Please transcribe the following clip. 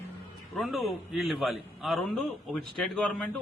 రెండు వీళ్ళు ఇవ్వాలి. ఆ రెండు ఒకటి స్టేట్ గవర్నమెంట్,